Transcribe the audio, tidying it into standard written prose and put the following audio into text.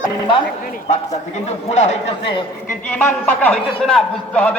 ইমান বাড়তেছে, কিন্তু বুড়া হইতেছে, কিন্তু ইমান পাকা হইতেছে না, বুঝতে হবে।